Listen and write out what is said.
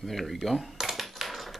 There we go.